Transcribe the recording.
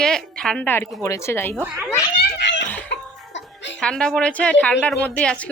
ঠান্ডা আর কি পড়েছে, যাই হোক ঠান্ডা পড়েছে, ঠান্ডার মধ্যেই আজকে।